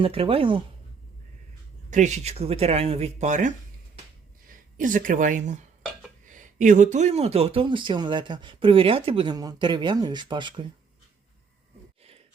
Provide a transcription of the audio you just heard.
Накриваємо кришечкою, витираємо від пари і закриваємо. І готуємо до готовності омлета. Перевіряти будемо дерев'яною шпажкою.